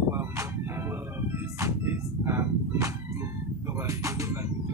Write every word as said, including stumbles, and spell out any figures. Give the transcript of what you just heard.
While we up in the club, this is how we do. Nobody do it like we do.